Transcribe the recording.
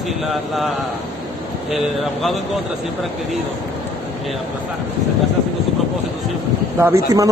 Sí, el abogado en contra siempre ha querido aplazar, ese ha sido su propósito siempre. La víctima no.